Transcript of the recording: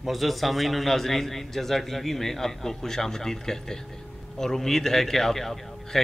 मुअज़्ज़ज़ सामीन और नाज़रीन, जज़ा टीवी में आपको खुश आमदीद कहते हैं और उम्मीद है कि आप।